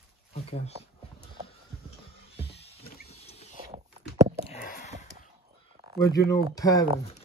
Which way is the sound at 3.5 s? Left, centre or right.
Centre.